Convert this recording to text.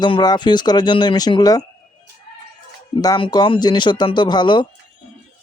একদম rough use করার জন্য এই মেশিনগুলো। দাম কম, জিনিস অত্যন্ত ভালো।